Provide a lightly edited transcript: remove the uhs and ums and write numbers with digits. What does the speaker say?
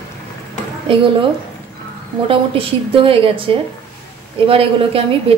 এগুলো মোটামুটি সিদ্ধ হয়ে গেছে। এবার এগুলোকে আমি